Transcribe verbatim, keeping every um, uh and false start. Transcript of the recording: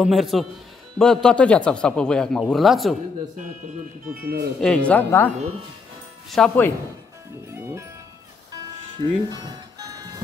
Comerțul. Bă, toată viața s-a pe voi acum. Urlați-o. De asemenea, tabelul cu funcționarea. Exact, da? Și apoi. Și...